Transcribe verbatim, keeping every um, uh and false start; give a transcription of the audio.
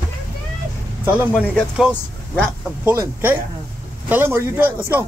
Tell him when he gets close, wrap and pull him, okay? Yeah. Tell him or you do it. Let's go.